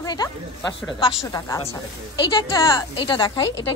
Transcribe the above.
এটা 500 টাকা। 500 টাকা। আচ্ছা, এইটা একটা, এটা দেখাই, এটা।